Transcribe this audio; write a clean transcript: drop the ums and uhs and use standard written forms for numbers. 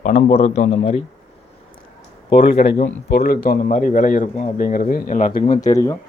பணம் போடுறதுக்கு தகுந்த மாதிரி பொருள் கிடைக்கும், பொருளுக்கு தகுந்த மாதிரி விலை இருக்கும் அப்படிங்கிறது எல்லாத்துக்குமே தெரியும்.